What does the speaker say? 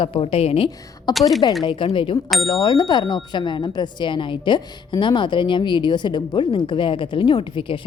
Support ചെയ്യണേ. അപ്പോൾ ഒരു ബെല്ലൈക്കൺ വരും, അതിൽ ഓൾ എന്ന് പറഞ്ഞ ഓപ്ഷൻ വേണം പ്രസ് ചെയ്യാനായിട്ട്. എന്നാൽ മാത്രമേ ഞാൻ വീഡിയോസ് ഇടുമ്പോൾ നിങ്ങൾക്ക് വേഗത്തിൽ നോട്ടിഫിക്കേഷൻ.